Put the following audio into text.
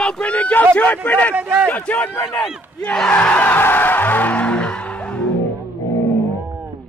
Go, Brendan! Go to it, Brendan! Go to it, Brendan! Yeah!